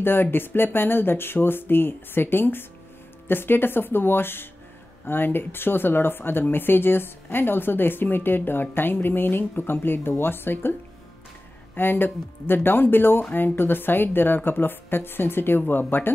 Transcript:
The display panel that shows the settings, the status of the wash, and it shows a lot of other messages and also the estimated time remaining to complete the wash cycle. And the down below and to the side there are a couple of touch sensitive buttons.